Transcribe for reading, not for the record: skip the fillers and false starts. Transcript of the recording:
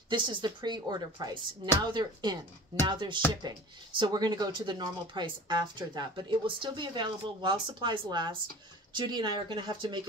This is the pre-order price. Now they're in. Now they're shipping. So we're going to go to the normal price after that. But it will still be available while supplies last. Judy and I are going to have to make